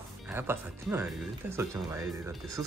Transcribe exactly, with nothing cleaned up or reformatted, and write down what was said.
やっぱさっきのより絶対そっちの方がええで。だって。